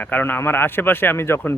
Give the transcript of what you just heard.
কারণ আমার আশেপাশে আমি যখন